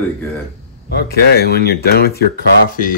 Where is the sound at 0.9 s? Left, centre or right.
Left.